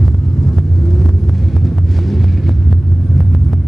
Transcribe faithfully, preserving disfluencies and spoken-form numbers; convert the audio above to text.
(no speech)